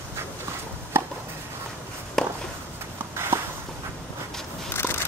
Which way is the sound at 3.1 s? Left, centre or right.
Right.